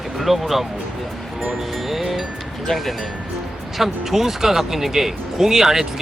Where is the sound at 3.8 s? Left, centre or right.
Centre.